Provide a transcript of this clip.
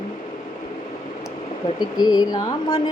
ભટકેલા મન.